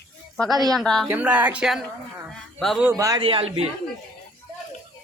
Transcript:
పక్క తీయండి రా. Camera action. బాబు బాగా తీయాలి బి.